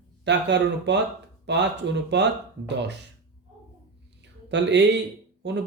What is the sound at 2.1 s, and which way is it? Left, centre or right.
Speech, right.